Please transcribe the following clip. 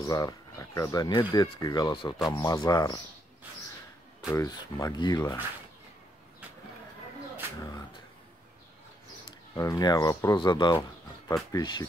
Базар. А когда нет детских голосов, там мазар, то есть могила. Вот. У меня вопрос задал подписчик.